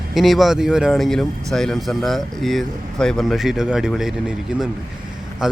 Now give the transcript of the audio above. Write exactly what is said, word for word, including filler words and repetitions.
ഇനി ഈ ഭാഗത്തേക്ക് വരികയാണെങ്കിലും സൈലൻസറിന്റെ ഈ ഫൈബറിന്റെ ഷീറ്റൊക്കെ അടിപൊളിയായിട്ട് തന്നെ ഇരിക്കുന്നുണ്ട്.